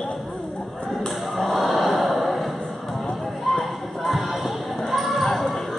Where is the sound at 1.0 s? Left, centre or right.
Centre.